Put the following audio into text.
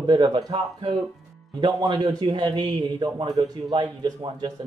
Bit of a top coat. You don't want to go too heavy and you don't want to go too light. You just want just